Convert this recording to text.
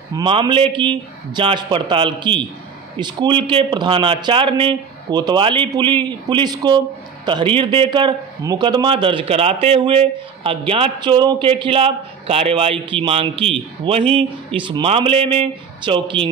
मामले की जांच पड़ताल की। स्कूल के प्रधानाचार्य ने कोतवाली पुलिस को तहरीर देकर मुकदमा दर्ज कराते हुए अज्ञात चोरों के खिलाफ कार्रवाई की मांग की। वहीं इस मामले में चौकी।